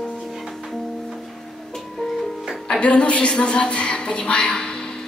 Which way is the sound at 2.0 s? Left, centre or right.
Centre.